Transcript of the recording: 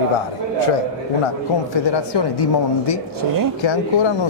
Arrivare, cioè una confederazione di mondi, sì, che ancora non